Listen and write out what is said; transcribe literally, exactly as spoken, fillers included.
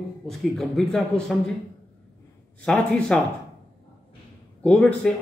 उसकी गंभीरता को समझें, साथ ही साथ कोविड से।